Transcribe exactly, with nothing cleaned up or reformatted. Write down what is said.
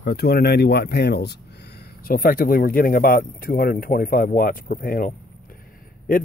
or two hundred ninety watt panels. So effectively we're getting about two hundred twenty-five watts per panel. It